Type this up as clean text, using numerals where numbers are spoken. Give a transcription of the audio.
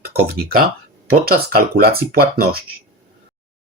Użytkownika podczas kalkulacji płatności.